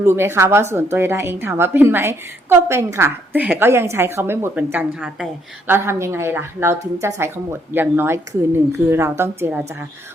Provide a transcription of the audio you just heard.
รู้ไหมคะว่าส่วนตัวยาดาเองถามว่าเป็นไหมก็เป็นค่ะ แต่ก็ยังใช้เขาไม่หมดเหมือนกันค่ะ แต่เราทำยังไงล่ะ เราถึงจะใช้เขาหมดอย่างน้อยคือหนึ่งคือเราต้องเจรจา